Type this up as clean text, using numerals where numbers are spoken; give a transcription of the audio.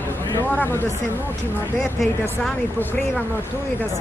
Moramo da se mučimo dete i da sami pokrivamo tu i da se